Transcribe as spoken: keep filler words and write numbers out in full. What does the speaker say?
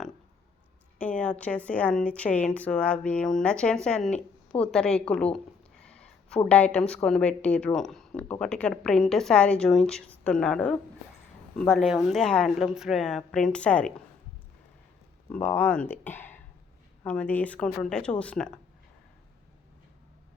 ఇది వచ్చేసి అన్ని చైన్స్, అవి ఉన్న చైన్స్ అన్ని పూతరేకులు, ఫుడ్ ఐటమ్స్ కొనిపెట్టిర్రు. ఇంకొకటి ఇక్కడ ప్రింట్ శారీ చూపించుతున్నాడు, భలే ఉంది. హ్యాండ్లూమ్ ప్రింట్ శారీ బాగుంది. ఆమె తీసుకుంటుంటే చూసిన.